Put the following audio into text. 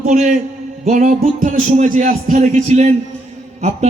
উপরে গণ অভ্যুত্থানের সময় যে আস্থা রেখেছিলেন আপনার।